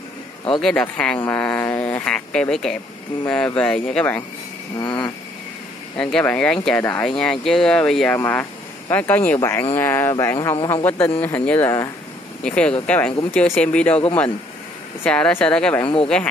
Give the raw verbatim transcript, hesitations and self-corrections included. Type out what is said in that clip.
Ủa cái đợt hàng mà hạt cây bể kẹp về nha các bạn. Ừ. Nên các bạn ráng chờ đợi nha, chứ bây giờ mà có có nhiều bạn bạn không không có tin, hình như là nhiều khi các bạn cũng chưa xem video của mình, sau đó sau đó các bạn mua cái hạt.